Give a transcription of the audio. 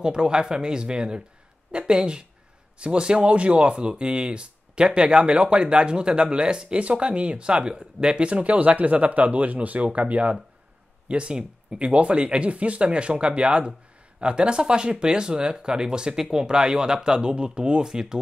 Comprar o HiFiMan Svanar? Depende. Se você é um audiófilo e quer pegar a melhor qualidade no TWS, esse é o caminho, sabe? De repente você não quer usar aqueles adaptadores no seu cabeado. E assim, igual eu falei, é difícil também achar um cabeado, até nessa faixa de preço, né, cara? E você tem que comprar aí um adaptador Bluetooth e tudo.